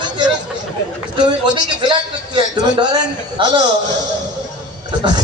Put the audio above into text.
তুমি ওদিকে ফ্ল্যাট করতে। তুমি ধরেন। হ্যালো।